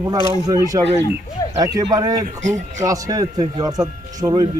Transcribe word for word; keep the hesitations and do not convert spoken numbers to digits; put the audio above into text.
অংশ হিসাবেই একেবারে খুব কাছে থেকে, অর্থাৎ ষোলোই।